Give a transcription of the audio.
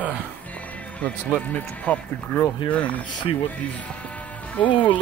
Let's let Mitch pop the grill here and see what these... Oh,